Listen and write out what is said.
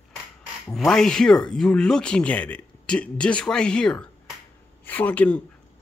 Right here, you looking at it. Just right here. Fucking.